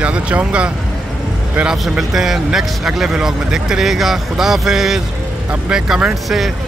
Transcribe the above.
इजाज़त चाहूँगा, फिर आपसे मिलते हैं नेक्स्ट अगले व्लॉग में। देखते रहिएगा। खुदा हाफिज़। अपने कमेंट से।